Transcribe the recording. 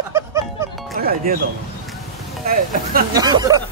阿凯你听得懂吗？哎。